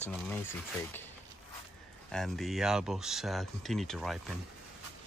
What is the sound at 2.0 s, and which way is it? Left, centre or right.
Speech, centre.